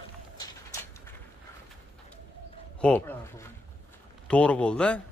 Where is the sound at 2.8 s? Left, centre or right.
Centre.